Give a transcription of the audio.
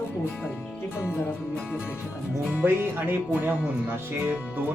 पोहोचता येईल ते पण जरा तुम्ही आपल्या प्रेक्षकांना सांगा. मुंबई आणि पुण्याहून असे दोन.